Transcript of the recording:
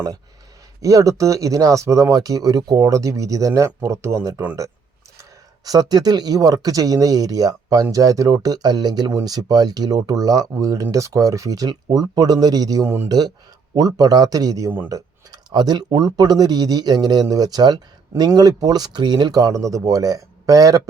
ഈ അടുത്ത് ഇതിനെ ആസ്പദമാക്കി ഒരു കോടതി വിധി തന്നെ പുറത്തു വന്നിട്ടുണ്ട്. സത്യത്തിൽ ഈ വർക്ക് ചെയ്യുന്ന ഏരിയ പഞ്ചായത്തിലോട്ട് അല്ലെങ്കിൽ മുനിസിപ്പാലിറ്റിയിലോട്ടുള്ള വീടിന്റെ സ്ക്വയർ ഫീറ്റിൽ ഉൾപ്പെടുന്ന രീതിയുമുണ്ട്, ഉൾപ്പെടാത്ത രീതിയുമുണ്ട്. അതിൽ ഉൾപ്പെടുന്ന രീതി എങ്ങനെയെന്ന് വെച്ചാൽ, നിങ്ങളിപ്പോൾ സ്ക്രീനിൽ കാണുന്നത് പോലെ.